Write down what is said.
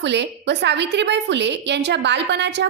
फुले व सावित्रीबाई फुले यांच्या बालपणाच्या.